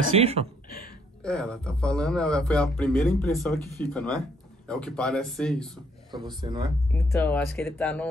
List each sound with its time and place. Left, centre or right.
0.2 s speech: right
1.2 s speech: centre
6.1 s speech: centre
6.9 s speech: centre